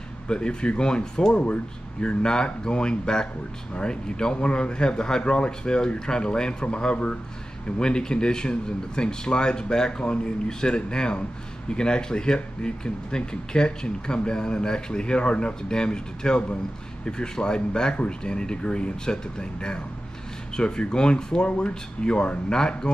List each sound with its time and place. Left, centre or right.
0.3 s speech: left
1.3 s speech: left